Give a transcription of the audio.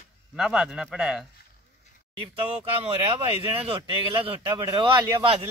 ना भाजना पड़ा है। इब तो वो काम हो रहा है भाई, जने झोटे गेला झोटा बढ़ रहा हो, आलिया भाज।